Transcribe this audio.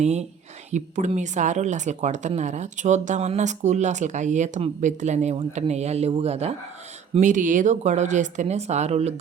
ఇప్పుడు మీ సారోళ్ళు అసలు కొడుతున్నారా? చూద్దామన్నా స్కూల్లో అసలు ఆ ఈత బెత్తులు అనేవి ఉంటున్నాయా? లేవు కదా. మీరు ఏదో గొడవ చేస్తేనే సారోళ్ళు.